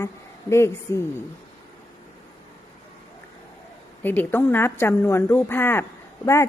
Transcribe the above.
เลข 4 เด็กๆต้องนับจำนวนรูปภาพว่า